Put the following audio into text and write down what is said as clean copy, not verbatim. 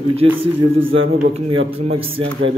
Ücretsiz yıldızname bakımı yaptırmak isteyen kardeşlerim.